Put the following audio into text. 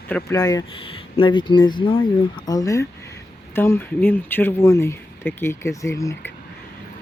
Потрапляє, навіть не знаю, але там він червоний такий кизильник.